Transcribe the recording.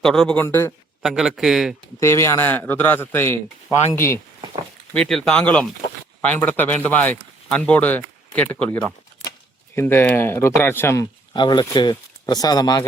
தொடர்பு கொண்டு தங்களுக்கு தேவையான ருத்ராட்சத்தை வாங்கி வீட்டில் தாங்களும் பயன்படுத்த வேண்டுமாய் அன்போடு கேட்டுக்கொள்கிறோம். இந்த ருத்ராட்சம் அவர்களுக்கு பிரசாதமாக.